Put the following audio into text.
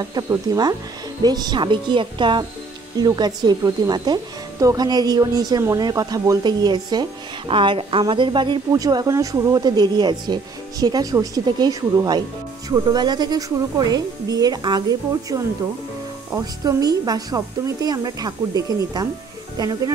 একটা প্রতিমা, বেশ সাবেকি একটা লুক আছে এই প্রতিমাতে। তো ওখানে রিও নিজের মনের কথা বলতে গিয়েছে। আর আমাদের বাড়ির পুজো এখনও শুরু হতে দেরি আছে, সেটা ষষ্ঠী থেকেই শুরু হয়। ছোটোবেলা থেকে শুরু করে বিয়ের আগে পর্যন্ত অষ্টমী বা সপ্তমীতেই আমরা ঠাকুর দেখে নিতাম, কেন কেন।